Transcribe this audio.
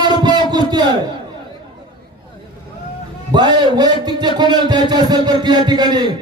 रुपये कुस्ती आहे. बाय वैयक्तिक जे कोणाला द्यायचे असेल तर ती या ठिकाणी.